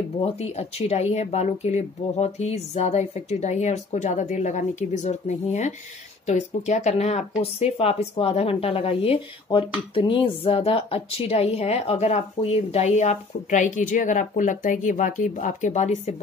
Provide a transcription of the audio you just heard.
बहुत ही अच्छी डाई है, बालों के लिए बहुत ही ज़्यादा इफेक्टिव डाई है और इसको ज़्यादा देर लगाने की भी ज़रूरत नहीं है। तो इसको क्या करना है आपको, सिर्फ आप इसको आधा घंटा लगाइए और इतनी ज़्यादा अच्छी डाई है। अगर आपको ये डाई आप ट्राई कीजिए, अगर आपको लगता है कि वाकई आपके बाल इससे।